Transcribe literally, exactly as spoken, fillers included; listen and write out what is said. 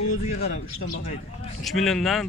O'ziga qarab uchdan baho aytyapmiz. uch milliondan.